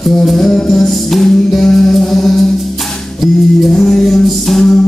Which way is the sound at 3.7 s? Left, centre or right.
Centre.